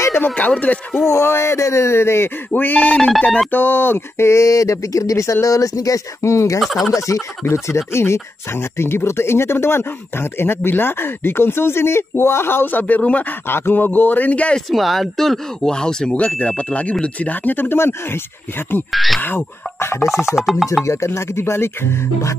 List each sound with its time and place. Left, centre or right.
0.3 s speech: centre
1.1 s speech: left
2.5 s speech: left
6.6 s chopping: centre
6.9 s speech: left; by 14.6 s centre
14.7 s speech: centre; by 18.9 s left
18.9 s chopping: centre
19.2 s speech: left
20.0 s chopping: centre
20.8 s speech: left